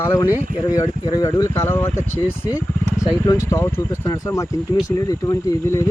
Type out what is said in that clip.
కాలువని 20 అడుగుల కాలువ వరకు చేసి సైట్లోంచి తోవ చూపిస్తున్నారు సార్. మాకు ఇంటిమేషన్ లేదు, ఎటువంటి ఇది లేదు.